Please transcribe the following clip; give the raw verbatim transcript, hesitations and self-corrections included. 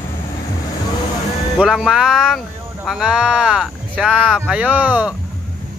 Pulang, Mang. Mangga. Siap, ayo.